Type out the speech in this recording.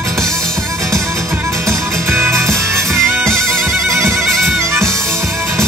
(no speech)